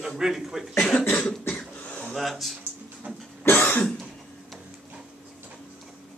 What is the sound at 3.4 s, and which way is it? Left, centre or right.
Cough, left.